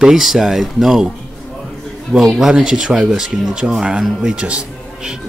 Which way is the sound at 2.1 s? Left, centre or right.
Centre.